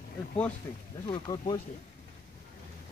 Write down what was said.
El poste, that's what we call poste.